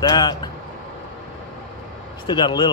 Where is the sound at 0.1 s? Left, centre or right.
Centre.